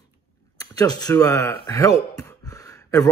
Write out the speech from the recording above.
Just to help everyone.